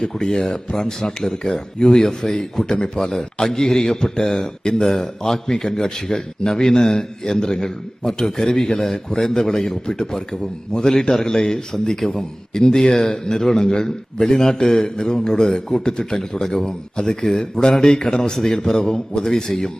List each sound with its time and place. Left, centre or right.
0.0 s speech: centre
3.0 s speech: centre
3.8 s speech: left